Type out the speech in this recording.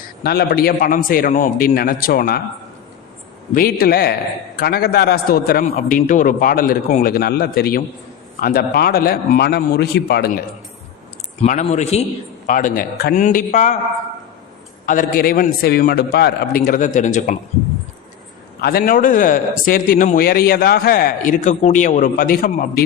நல்லபடியாக பணம் சேரணும் அப்படின்னு நினச்சோன்னா வீட்டில் கனகதாரா ஸ்தோத்திரம் அப்படின்ட்டு ஒரு பாடல் இருக்குது, உங்களுக்கு நல்லா தெரியும். அந்த பாடலை மனமுருகி பாடுங்க, மனமுருகி பாடுங்க. கண்டிப்பாக அதற்கு இறைவன் செவிமடுப்பார் அப்படிங்கிறத தெரிஞ்சுக்கணும். அதனோடு சேர்த்து இன்னும் உயரியதாக இருக்கக்கூடிய ஒரு பதிகம் அப்படின்னு.